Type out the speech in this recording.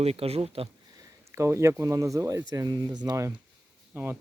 Велика жовта. Як вона називається, я не знаю. От.